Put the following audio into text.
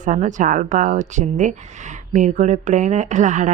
చాలా బాగా వచ్చింది. మీరు కూడా ఎప్పుడైనా ఇలా.